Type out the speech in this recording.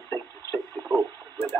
1964 and